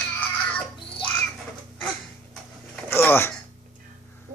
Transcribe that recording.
Ugh.